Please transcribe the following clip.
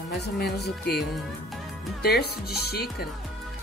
Mais ou menos o quê? Um terço de xícara.